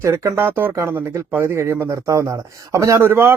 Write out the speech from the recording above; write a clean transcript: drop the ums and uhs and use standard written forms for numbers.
എടുക്കണ്ടാത്തവർക്കാണെന്നുണ്ടെങ്കിൽ പകുതി കഴിയുമ്പോൾ നിർത്താവുന്നതാണ്. അപ്പോൾ ഞാൻ ഒരുപാട്